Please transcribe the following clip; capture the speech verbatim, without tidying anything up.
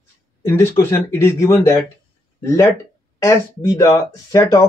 In this question, it is given that let S be the set of